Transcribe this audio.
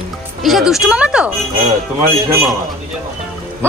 ঈশা দুষ্টু মামা তো? হ্যাঁ, তোমার ঈশা মামা।